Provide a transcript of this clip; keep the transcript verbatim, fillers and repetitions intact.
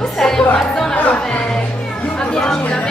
Questa è una zona dove abbiamo la